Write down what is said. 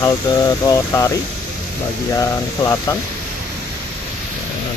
Halte Tolsari bagian selatan.